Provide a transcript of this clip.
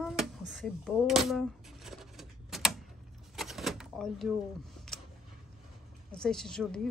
Com cebola, óleo, azeite de oliva.